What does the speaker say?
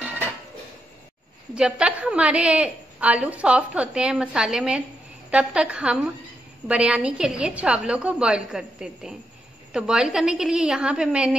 जब तक हमारे आलू सॉफ्ट होते हैं मसाले में, तब तक हम बिरयानी के लिए चावलों को बॉईल कर देते हैं। तो बॉईल करने के लिए यहाँ पे मैंने